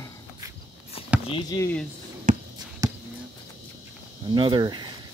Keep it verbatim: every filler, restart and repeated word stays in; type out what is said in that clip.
G G's. Another.